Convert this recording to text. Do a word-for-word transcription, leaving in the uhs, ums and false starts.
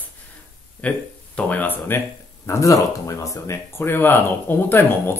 えと思いますよね。なんでだろうと思いますよね。これはあの、重たいもん持